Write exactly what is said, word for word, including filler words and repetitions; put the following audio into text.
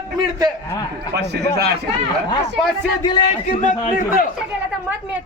मिळते. पाचशे सहाशे. पाचशे दिले की मत मिळतं. पाचशे गेलं तर मत मिळतं.